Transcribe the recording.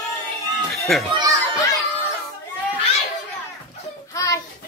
Hi.